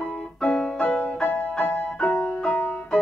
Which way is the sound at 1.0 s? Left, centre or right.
Left.